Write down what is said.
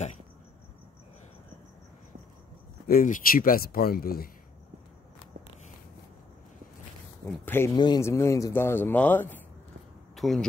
In this cheap ass apartment building. We pay millions and millions of dollars a month to enjoy.